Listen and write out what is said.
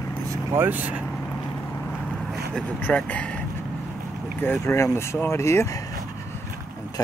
It's close. There's a track that goes around the side here and